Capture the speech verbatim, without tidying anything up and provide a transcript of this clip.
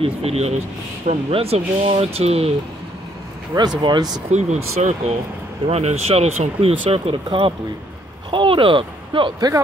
Videos from Reservoir to Reservoir. This is Cleveland Circle. They're running shuttles from Cleveland Circle to Copley. Hold up. Yo, they got